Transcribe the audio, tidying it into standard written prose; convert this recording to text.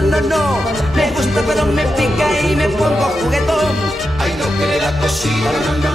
No, no, me gusta pero me pica y me pongo juguetón. Ay, no, que le da cosita, no, no.